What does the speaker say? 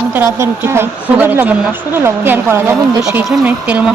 আমি তো রাতে রুটি খাই সুগারের জন্য, শুধু লবণ কি আর করা যাবে, তো সেই জন্যই তেল।